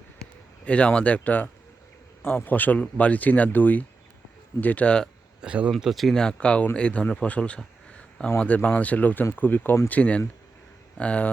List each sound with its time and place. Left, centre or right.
0.2 s speech: left
5.4 s speech: right
5.8 s speech: centre
6.1 s a man's voice: centre; by 9.7 s left
9.9 s speech: left